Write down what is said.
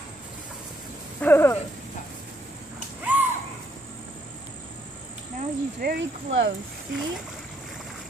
Now he's very close, see?